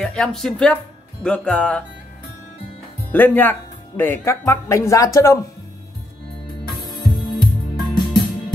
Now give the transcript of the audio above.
Em xin phép được lên nhạc để các bác đánh giá chất âm.